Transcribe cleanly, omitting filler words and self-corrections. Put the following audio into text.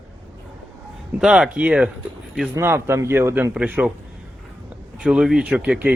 Так, є, впізнав, там є один прийшов чоловічок, який.